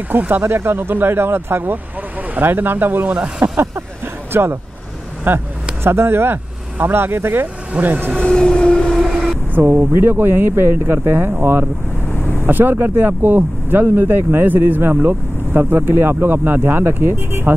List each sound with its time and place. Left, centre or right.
0.3 s speech: right
3.1 s speech: centre
4.3 s speech: right
8.2 s vehicle: centre
8.9 s train: centre
9.5 s speech: right